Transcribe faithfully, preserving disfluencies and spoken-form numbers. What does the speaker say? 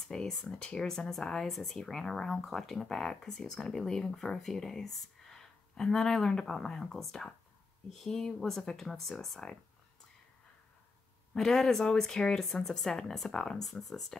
Face and the tears in his eyes as he ran around collecting a bag because he was gonna be leaving for a few days. And then I learned about my uncle's death. He was a victim of suicide. My dad has always carried a sense of sadness about him since this day.